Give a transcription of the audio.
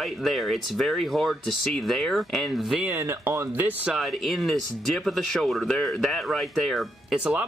There. It's very hard to see there. And then on this side, in this dip of the shoulder, there, that right there, it's a lot